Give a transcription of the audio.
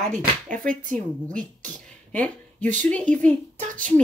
Everything weak. Eh? You shouldn't even touch me.